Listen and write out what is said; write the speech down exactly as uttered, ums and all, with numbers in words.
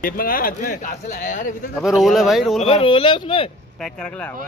जेब में हाथ में कहाँ से लाया यार अभी तक? अबे रोल है भाई, रोल। अबे रोल है उसमें, पैक कर के लाया।